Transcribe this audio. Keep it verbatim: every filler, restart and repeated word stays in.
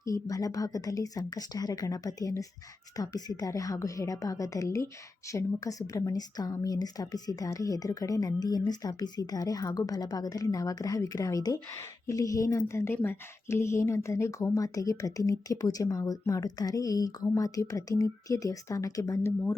ಈ ಬಲಭಾಗದಲ್ಲಿ ಸಂಕಷ್ಟಹರ ಗಣಪತಿಯನ್ನು ಸ್ಥಾಪಿಸಿದ್ದಾರೆ ಹಾಗೂ ಎಡಭಾಗದಲ್ಲಿ ಷಣ್ಮುಖ ಸುಬ್ರಹ್ಮಣ್ಯ ಸ್ವಾಮಿಯನ್ನು ಸ್ಥಾಪಿಸಿದ್ದಾರೆ. ಎದುರುಗಡೆ ನಂದಿಯನ್ನು ಸ್ಥಾಪಿಸಿದ್ದಾರೆ ಹಾಗೂ ಬಲಭಾಗದಲ್ಲಿ ನವಗ್ರಹ ವಿಗ್ರಹವಿದೆ. ಇಲ್ಲಿ ಏನು ಅಂತಂದ್ರೆ ಇಲ್ಲಿ ಏನು ಅಂತಂದ್ರೆ ಗೋಮಾತೆಗೆ ಪ್ರತಿನಿತ್ಯ ಪೂಜೆ ಮಾಡುತ್ತಾರೆ. ಈ ಗೋಮಾತೆಯು ಪ್ರತಿನಿತ್ಯ ದೇವಸ್ಥಾನಕ್ಕೆ ಬಂದು ಮೂರು.